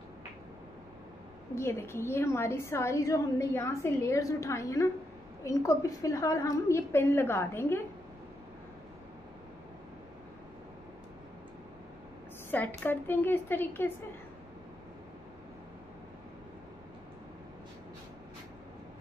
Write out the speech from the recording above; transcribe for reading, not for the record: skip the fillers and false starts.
ये देखिए, ये हमारी सारी जो हमने यहाँ से लेयर्स उठाई है ना, इनको अभी फ़िलहाल हम ये पिन लगा देंगे, सेट कर देंगे इस तरीके से।